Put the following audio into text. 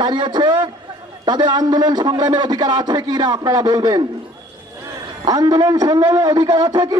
দাঁড়িয়েছে, তাদের আন্দোলন সংগ্রামের অধিকার আছে কি না আপনারা বলবেন। আন্দোলন সংগ্রামের অধিকার আছে কি?